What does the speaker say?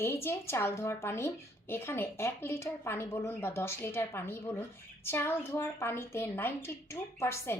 এই যে চাল ধোয়ার পানি, এখানে 1 লিটার পানি বলুন বা 10 লিটার পানি বলুন, চাল ধোয়ার পানিতে 92%